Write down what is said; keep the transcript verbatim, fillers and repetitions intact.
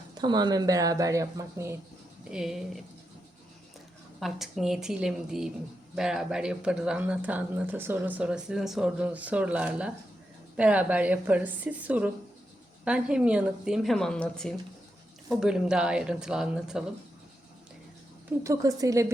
Tamamen beraber yapmak niyet, e, artık niyetiyle mi diyeyim, beraber yaparız, anlata anlata, sonra sonra sizin sorduğunuz sorularla beraber yaparız. Siz sorun. Ben hem yanıtlayayım hem anlatayım. O bölümde ayrıntılı anlatalım. Bunu tokasıyla.